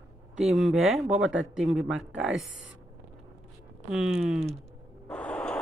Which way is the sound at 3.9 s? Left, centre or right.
Centre.